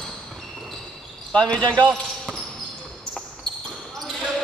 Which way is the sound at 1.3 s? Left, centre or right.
Centre.